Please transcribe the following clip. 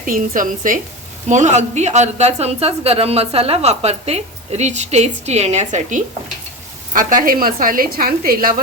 3 चमचे, म्हणून अगदी अर्धा चमचाच गरम मसाला वापरते रिच टेस्ट येण्यासाठी. आता हे मसाले छान तेलावर.